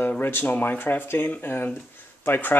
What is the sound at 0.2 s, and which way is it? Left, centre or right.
Speech, left.